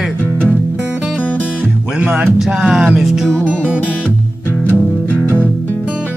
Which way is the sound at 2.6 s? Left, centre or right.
Centre.